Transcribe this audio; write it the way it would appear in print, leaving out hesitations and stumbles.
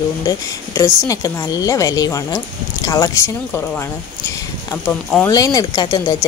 ഉണ്ട്. ഡ്രസ്സിനൊക്കെ നല്ല വിലയുമാണ്, കളക്ഷനും കുറവാണ്. അപ്പം ഓൺലൈനിൽ എടുക്കാത്ത എന്താ വെച്ചാൽ.